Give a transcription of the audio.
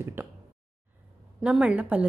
கிட்டோம். நம்மள பலர்.